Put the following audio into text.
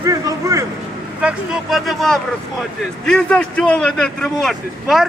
Новини. Так що по домам розходьтесь, ні за що ви не тривожтесь.